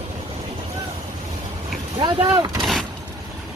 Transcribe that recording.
যাও যাও।